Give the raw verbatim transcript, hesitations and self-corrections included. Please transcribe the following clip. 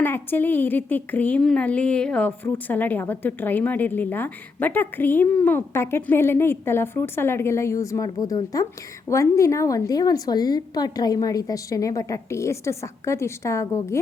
ನಾನು ಆ್ಯಕ್ಚುಲಿ ಈ ರೀತಿ ಕ್ರೀಮ್ನಲ್ಲಿ ಫ್ರೂಟ್ ಸಲಾಡ್ ಯಾವತ್ತೂ ಟ್ರೈ ಮಾಡಿರಲಿಲ್ಲ. ಬಟ್ ಆ ಕ್ರೀಮ್ ಪ್ಯಾಕೆಟ್ ಮೇಲೇ ಇತ್ತಲ್ಲ, ಫ್ರೂಟ್ ಸಲಾಡ್ಗೆಲ್ಲ ಯೂಸ್ ಮಾಡ್ಬೋದು ಅಂತ ಒಂದಿನ ಒಂದೇ ಒಂದು ಸ್ವಲ್ಪ ಟ್ರೈ ಮಾಡಿದ್ದಷ್ಟೇ. ಬಟ್ ಆ ಟೇಸ್ಟ್ ಸಖತ್ ಇಷ್ಟ ಆಗೋಗಿ.